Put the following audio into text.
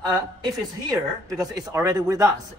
If it's here, because it's already with us.